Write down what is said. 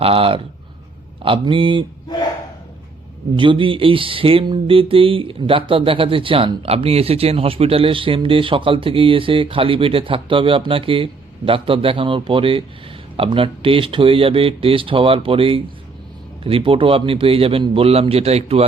আর আপনি যদি এই সেম ডেতেই ডাক্তার দেখাতে চান, আপনি এসেছেন হসপিটালে, সেম ডে সকাল থেকেই এসে খালি পেটে থাকতে হবে আপনাকে। ডাক্তার দেখানোর পরে আপনার টেস্ট হয়ে যাবে, টেস্ট হওয়ার পরেই রিপোর্টও আপনি পেয়ে যাবেন, বললাম যেটা একটু।